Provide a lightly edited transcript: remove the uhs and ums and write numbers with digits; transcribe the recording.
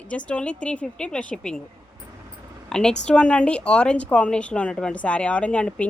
Just only 350 plus shipping. And next one అండి, orange కాంబినేషన్లో ఉన్నటువంటి శారీ, orange and pink.